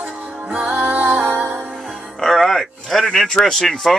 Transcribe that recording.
All right, had an interesting phone.